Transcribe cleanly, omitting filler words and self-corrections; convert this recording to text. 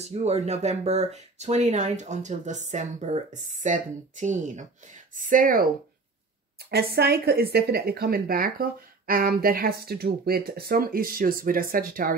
You are November 29th until December 17. So a cycle is definitely coming back that has to do with some issues with a Sagittarius.